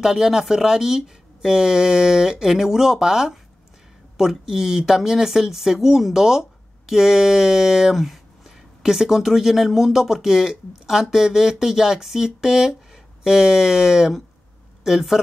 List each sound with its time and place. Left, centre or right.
0.0 s speech: centre